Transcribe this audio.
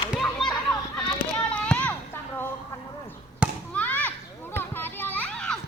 นี่ว่าโดดขาเดียวแล้ว ตั้งรอคันเลย มาหนูโดดขาเดียวแล้ว